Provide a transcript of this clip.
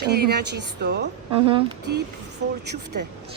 Pirinaç isto. Tip for çufte.